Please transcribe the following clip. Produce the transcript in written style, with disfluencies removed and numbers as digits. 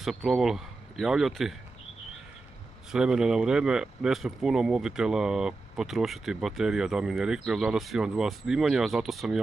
Se probal javljati s vremena na vrijeme, ne smijem puno mobitela potrošiti, baterija da mi ne rikne, jer danas imam dva snimanja, zato sam i.